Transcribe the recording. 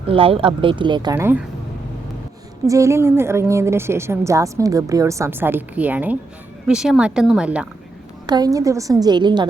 Live അപ്ഡേറ്റിലേക്കാണ്. ജയിലിൽ നിന്ന് ഇറങ്ങിയതിന് ശേഷം ജാസ്മിൻ ഗബ്രിയോട് സംസാരിക്കുകയാണ്. വിഷയം മറ്റൊന്നുമല്ല, കഴിഞ്ഞ ദിവസം ജയിലിൽ നടന്ന.